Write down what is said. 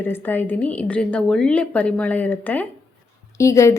ಬೆರೆಸ್ತಾ ಇದ್ದೀನಿ. ಇದರಿಂದ ಒಳ್ಳೆ ಪರಿಮಳ ಇರುತ್ತೆ. ಈಗ.